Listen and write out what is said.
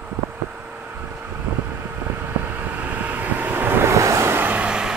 (no speech)